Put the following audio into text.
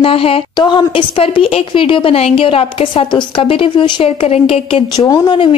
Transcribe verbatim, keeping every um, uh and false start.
है। तो हम इस पर भी एक वीडियो बनाएंगे और आपके साथ उसका भी रिव्यू शेयर करेंगे कि जो उन्होंने।